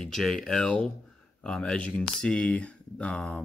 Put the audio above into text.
JL. As you can see,